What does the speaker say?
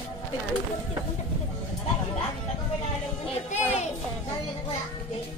8:47.